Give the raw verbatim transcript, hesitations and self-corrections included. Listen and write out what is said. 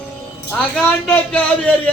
அகாண்ட Kaveri.